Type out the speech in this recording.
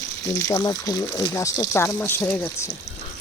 কিন্তু আমার ফুল এই গাছটা 4 মাস হয়ে গেছে।